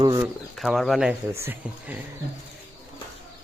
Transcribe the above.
গরুর খামার বানায় ফেলছে।